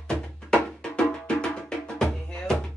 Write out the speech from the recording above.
Inhale.